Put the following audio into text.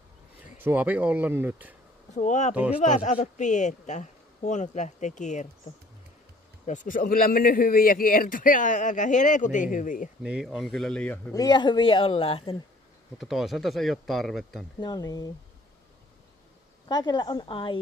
Suopi olla nyt. Suopi, hyvät autot piettää. Huonot lähtee kiertoon. Joskus on kyllä mennyt hyviä kiertoja, aika helekutin hyviä. Niin, on kyllä liian hyviä. Liian hyviä on lähtenyt. Mutta toisaalta se ei ole tarvetta. No niin. Kaikella on aika.